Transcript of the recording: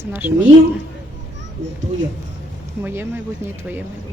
Це наше Міо майбутнє. Летує. Моє майбутнє і твоє майбутнє.